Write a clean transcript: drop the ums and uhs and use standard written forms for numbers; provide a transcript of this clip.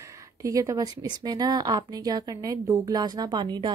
ठीक है। तो बस इसमें ना आपने क्या करना है, 2 ग्लास ना पानी डाल।